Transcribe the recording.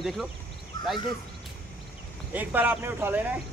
देख लो like this, एक बार आपने उठा लेना है।